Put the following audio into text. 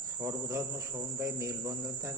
সর্বধর্ম সমবায় মেলবন্ধন।